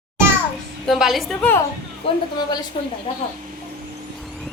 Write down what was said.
তোমার বালিশ দেবো? কোনটা তোমার বালিশ, কোনটা দেখাও।